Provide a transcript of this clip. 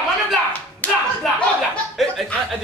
Mami, bla, bla, bla, oh, bla.